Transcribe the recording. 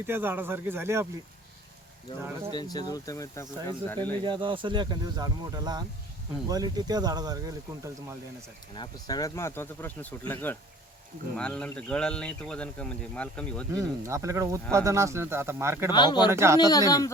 त्या झाडासारखी झाली आपली. जवळपास त्यांच्या जुळता मिळता आपलं काम झालेलं साईज कमी आहे. जादा असेल एखाद्या दिवस झाड मोठं लहान, क्वालिटी त्या झाडासारखी झाली क्विंटलचं माल देण्यासाठी. आणि आपला सगळ्यात महत्वाचा प्रश्न सुटला गळ. माल नंतर गळाला नाही तर वजन कमी, म्हणजे माल कमी होत बी नाही. आपल्याकडे उत्पादन असलं तर आता मार्केट भाव कोणाच्या हातात नाही.